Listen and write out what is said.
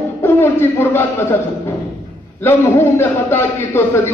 عمر چی برباد مہ سا۔ لمحوں میں خطا کی تو صدیوں۔